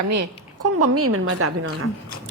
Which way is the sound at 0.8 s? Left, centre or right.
Right.